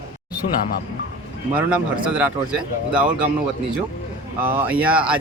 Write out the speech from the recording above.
શું નામ આપનું? મારું નામ હર્ષદ રાઠોડ છે. હું દાહોલ ગામનો વતની છું. અહીંયા.